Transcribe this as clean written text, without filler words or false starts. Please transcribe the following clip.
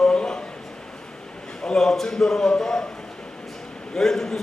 వల్ల అలా వచ్చిన తర్వాత రైతుకు.